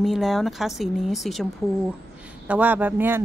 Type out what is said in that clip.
มีแล้วนะคะ สีนี้สีชมพู แต่ว่าแบบเนี้ย